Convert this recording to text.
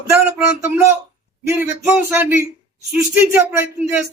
ఉద్దాన ప్రాంతంలో మీరు విధ్వంసాన్ని సృష్టించే ప్రయత్నం చేస్తారు.